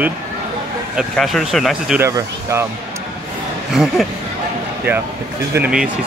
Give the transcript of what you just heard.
At the cash register, nicest dude ever. Yeah, he's Vietnamese. He